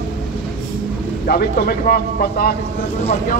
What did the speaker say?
David Tomek má v patách, jestli se nepletu, Martina.